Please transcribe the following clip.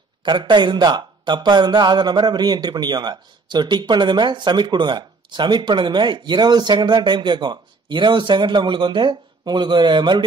கரெக்டாக இருந்தா, தப்பாக இருந்தால் ஆதார் நம்பரை ரீஎன்ட்ரி பண்ணிக்கோங்க. ஸோ டிக் பண்ணதுமே சப்மிட் கொடுங்க. சப்மிட் பண்ணதுமே 20 செகண்ட் தான் டைம் கேட்கும். 20 செகண்டில் உங்களுக்கு வந்து உங்களுக்கு மறுபடியும்.